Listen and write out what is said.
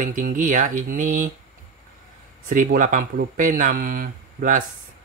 Paling tinggi ya, ini 1080p 16.